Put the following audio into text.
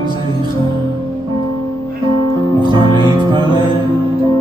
זה יכאב, מוכן להתפרק.